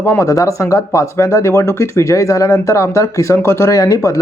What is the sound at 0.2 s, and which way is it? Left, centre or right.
Speech, left.